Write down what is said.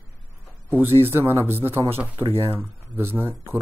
O'zingizni mana bizni tomosha qilib turgan, bizni ko'rib.